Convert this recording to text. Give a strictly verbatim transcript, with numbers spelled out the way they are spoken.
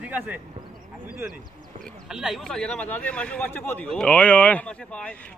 ঠিক আছে, বুঝছো নি? খালি লাইভও চালিয়ে না, মাঝে মাঝে মানুষ হোয়াটসঅ্যাপও দিও। ওই ওই। মাসে পায়।